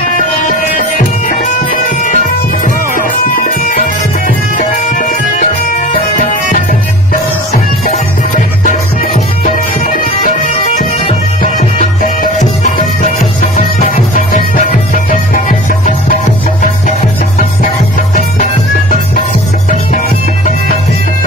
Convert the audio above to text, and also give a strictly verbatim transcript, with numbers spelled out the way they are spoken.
(no speech)